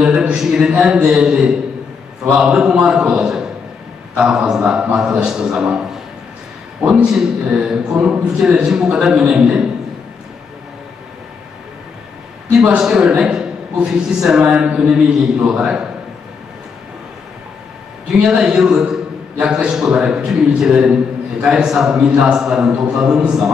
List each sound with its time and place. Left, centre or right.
0.0 s a man's voice: centre
12.4 s a man's voice: centre
18.1 s a man's voice: centre